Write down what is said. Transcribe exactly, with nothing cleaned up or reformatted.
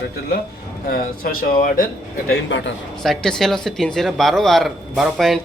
এটা হলো ছয়শো ওয়াটের একটা ইনভার্টার। চারটে সেল হচ্ছে তিন চারে বারো আর বারো পয়েন্ট।